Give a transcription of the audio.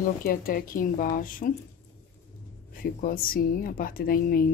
Coloquei até aqui embaixo. Ficou assim, a parte da emenda.